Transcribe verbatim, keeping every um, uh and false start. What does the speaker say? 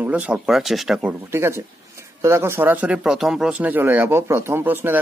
Solve করার চেষ্টা করব, ঠিক আছে? তো দেখো, সরাসরি প্রথম প্রশ্নে চলে যাব। প্রথম প্রশ্নে।